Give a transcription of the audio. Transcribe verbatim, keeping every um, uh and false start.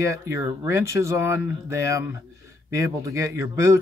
Get your wrenches on them, be able to get your boots.